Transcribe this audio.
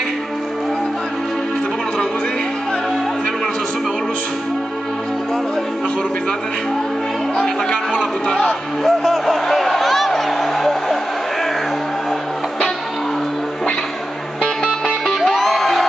Και το επόμενο τραγούδι θέλουμε να σας δούμε όλους να χοροπηδάτε και να τα κάνουμε όλα πουτάνα.